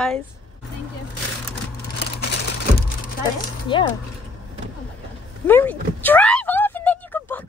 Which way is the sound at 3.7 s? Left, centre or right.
Centre.